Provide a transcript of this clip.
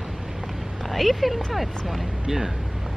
Are you feeling tired this morning? Yeah.